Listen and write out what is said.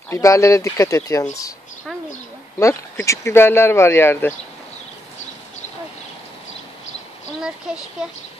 Biberlere dikkat et yalnız. Hangi biber? Bak küçük biberler var yerde. Onları keşke.